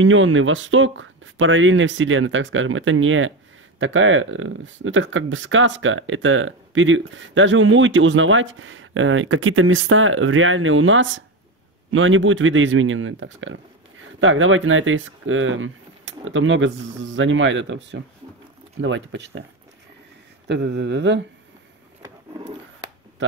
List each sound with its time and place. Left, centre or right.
0.0 s speech: right
20.4 s speech: right